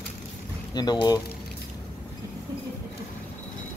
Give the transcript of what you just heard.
In the world.